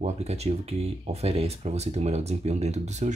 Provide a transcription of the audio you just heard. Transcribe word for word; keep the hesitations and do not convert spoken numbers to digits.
O aplicativo que oferece para você ter um melhor desempenho dentro do seu